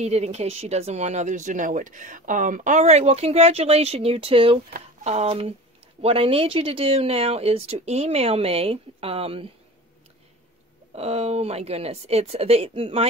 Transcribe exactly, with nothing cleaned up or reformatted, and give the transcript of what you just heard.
It in case she doesn't want others to know it. Um, all right, well, congratulations, you two. Um, what I need you to do now is to email me. Um, oh, my goodness. It's the my.